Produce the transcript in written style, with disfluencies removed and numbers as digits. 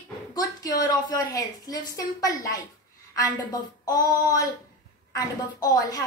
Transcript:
Good care of your health, live simple life, and above all, have.